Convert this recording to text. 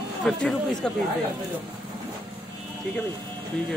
50 rupees का piece देंगे। ठीक है भैया। ठीक है।